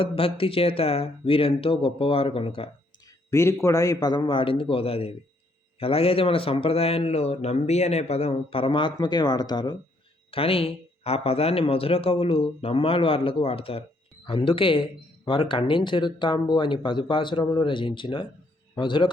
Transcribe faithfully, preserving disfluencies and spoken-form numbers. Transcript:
భగవద్భక్తి చేత వీరెంతో గొప్పవారు కనుక వీరికి కూడా ఈ పదం వాడింది గోదాదేవి. ఎలాగైతే మన సంప్రదాయంలో నంబి అనే పదం పరమాత్మకే వాడతారు, కానీ ఆ పదాన్ని మధుర కవులు నమ్మాళ్వార్లకు వాడతారు. అందుకే వారు కన్నిన్ సిరుత్తాంబు అని పదిపాసురములు రచించిన మధుర.